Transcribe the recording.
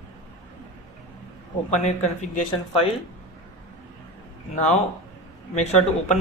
Open a configuration file. Now make sure to open